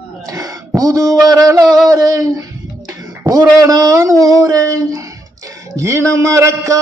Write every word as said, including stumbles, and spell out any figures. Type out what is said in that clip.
புது வரலாறே புறநானூரே இனம் மறக்க.